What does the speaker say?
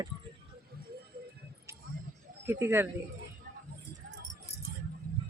किती गर्दी.